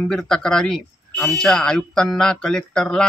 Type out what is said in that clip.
गंभीर तक्रारी आमच्या आयुक्तांना, कलेक्टरला.